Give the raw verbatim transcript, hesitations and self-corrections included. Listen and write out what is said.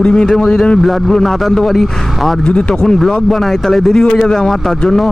কুড়ি মিনিটের মধ্যে যদি আমি ব্লাডগুলো না টানতে পারি, আর যদি তখন ব্লগ বানাই, তাহলে দেরি হয়ে যাবে আমার। তার জন্য।